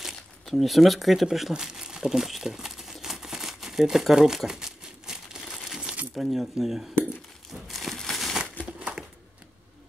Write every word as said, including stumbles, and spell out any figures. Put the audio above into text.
Там мне смс какая-то пришла. Потом прочитаю. Какая-то коробка. Непонятная.